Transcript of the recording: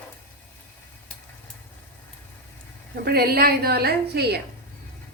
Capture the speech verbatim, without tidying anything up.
അപ്പോഴെല്ലാം ഇതുപോലെ ചെയ്യാം.